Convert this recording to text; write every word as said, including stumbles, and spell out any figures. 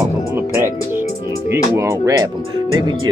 On the package. He will unwrap them. Nigga, yeah.